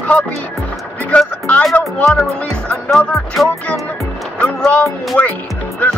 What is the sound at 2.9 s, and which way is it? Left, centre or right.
Speech, centre.